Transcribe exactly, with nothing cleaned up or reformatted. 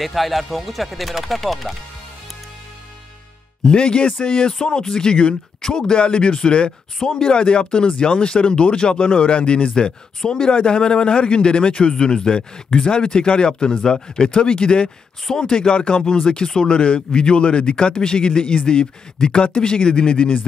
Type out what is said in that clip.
Detaylar tonguç akademi nokta com'da. L G S'ye son otuz iki gün çok değerli bir süre. Son bir ayda yaptığınız yanlışların doğru cevaplarını öğrendiğinizde, son bir ayda hemen hemen her gün deneme çözdüğünüzde, güzel bir tekrar yaptığınızda ve tabii ki de son tekrar kampımızdaki soruları, videoları dikkatli bir şekilde izleyip dikkatli bir şekilde dinlediğinizde